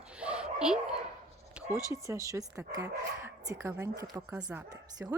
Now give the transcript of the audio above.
І хочеться щось таке цікавеньке показати. Сьогодні.